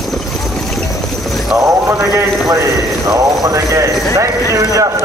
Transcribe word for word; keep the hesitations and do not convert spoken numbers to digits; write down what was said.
Open the gate, please. Open the gate. Thank you, Justin.